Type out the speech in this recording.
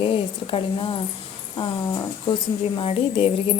ಹೆಸರು ಕಾಳಿನ ಕೋಸಂಬರಿ ಮಾಡಿ ದೇವರಿಗೆ.